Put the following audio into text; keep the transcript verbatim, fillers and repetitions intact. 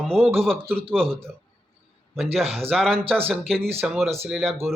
अमोघ वक्तृत्व होतं. म्हणजे हजारांच्या संख्येने समोर असलेल्या गोर.